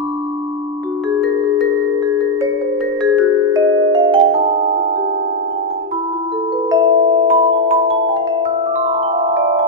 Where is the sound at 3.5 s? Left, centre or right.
Centre.